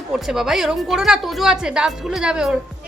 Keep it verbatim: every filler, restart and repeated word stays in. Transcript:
পড়ছে বাবা, এরকম করো না, তোজো আছে, ডাস্টগুলো যাবে ওর।